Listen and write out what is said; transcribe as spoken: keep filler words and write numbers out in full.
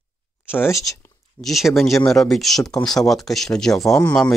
Cześć! Dzisiaj będziemy robić szybką sałatkę śledziową. Mamy